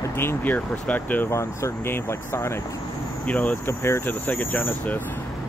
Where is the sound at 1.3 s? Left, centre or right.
Left.